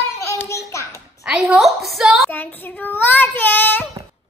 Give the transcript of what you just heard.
Angry cat. I hope so. Thanks for watching.